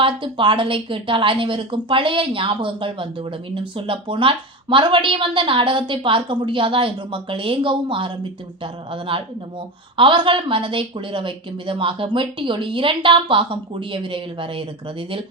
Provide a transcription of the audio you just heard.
பார்த்து பாடலை கேட்டால் அனைவருக்கும் பழைய ஞாபகங்கள் வந்துவிடும். இன்னும் சொல்ல போனால் மறுபடியும் அந்த நாடகத்தை பார்க்க முடியாதா என்று மக்கள் ஏங்கவும் ஆரம்பித்து விட்டார்கள். அதனால் என்னமோ அவர்கள் மனதை குளிர வைக்கும் விதமாக மெட்டியொலி இரண்டாம் பாகம் கூடிய விரைவில் வர இருக்கிறது. இதில்